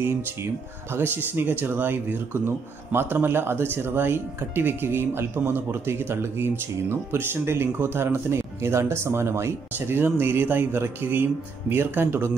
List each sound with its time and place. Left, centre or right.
0.9 s speech: right